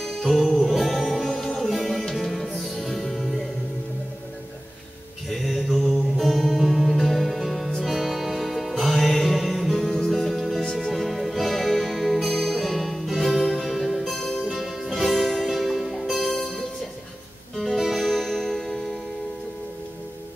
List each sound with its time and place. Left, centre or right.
0.0 s music: centre
5.3 s music: centre
10.6 s music: centre
10.9 s music: centre
14.1 s music: centre
14.5 s music: centre
17.6 s music: centre